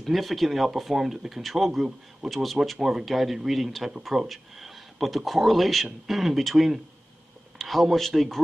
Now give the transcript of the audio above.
Significantly outperformed the control group, which was much more of a guided reading type approach. But the correlation between how much they grew.